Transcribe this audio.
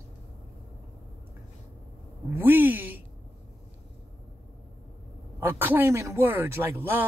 We are claiming words like love.